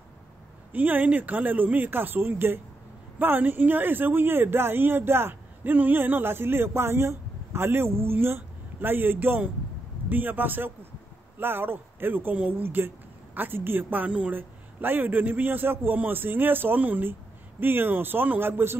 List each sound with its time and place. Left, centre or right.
0.7 s speech: right